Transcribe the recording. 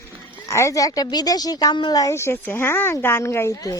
এই যে একটা বিদেশি কামলা এসেছে, হ্যাঁ, গান গাইতে।